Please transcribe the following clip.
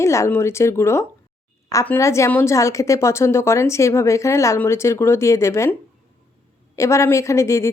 লাল মরিচের গুঁড়ো। আপনারা যেমন ঝাল খেতে পছন্দ করেন সেইভাবে এখানে লাল মরিচের গুঁড়ো দিয়ে দেবেন। এবার আমি এখানে দিয়ে দিচ্ছি।